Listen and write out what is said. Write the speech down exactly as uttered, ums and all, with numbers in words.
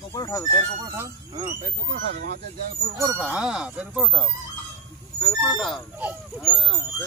ऊपर उठा दो, पैर को ऊपर उठाओ। हाँ, पैर को ऊपर उठा दो, वहाँ से जाके फिर ऊपर उठाओ। हाँ, पैर ऊपर उठाओ, पैर ऊपर उठाओ। हाँ।